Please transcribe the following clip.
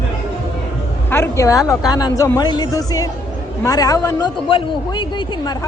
સારું કહેવાય. હાલો, કાનાને જો મળી લીધું છે. મારે આવવાનું નહોતું, બોલ, હું હુઈ ગઈ હતી ને મારે.